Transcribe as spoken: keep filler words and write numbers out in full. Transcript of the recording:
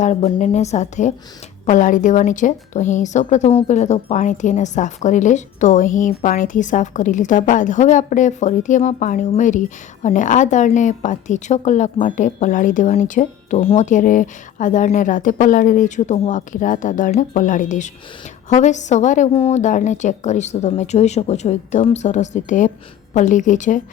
દાળ બંનેને સાથે પલાળી દેવાની છે. તો અહીં સૌપ્રથમ હું પહેલાં તો પાણીથી એને સાફ કરી લઈશ. તો અહીં પાણીથી સાફ કરી લીધા બાદ હવે આપણે ફરીથી એમાં પાણી ઉમેરી અને આ દાળને પાંચથી છ કલાક માટે પલાળી દેવાની છે. તો હું અત્યારે આ દાળને રાતે પલાળી રહી છું, તો હું આખી રાત આ દાળને પલાળી દઈશ. હવે સવારે હું દાળને ચેક કરીશ તો તમે જોઈ શકો છો, એકદમ સરસ રીતે પલળી ગઈ છે.